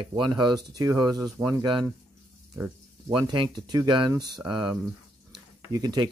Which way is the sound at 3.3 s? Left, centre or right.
Centre.